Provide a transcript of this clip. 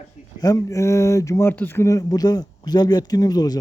Hem cumartesi günü burada güzel bir etkinliğimiz olacak.